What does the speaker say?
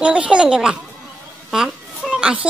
नोंबो सोलोंदोब्रा। हा आसि।